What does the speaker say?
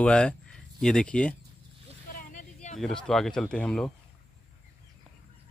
हुआ है, ये देखिए। ये दोस्तों आगे चलते हैं हम लोग।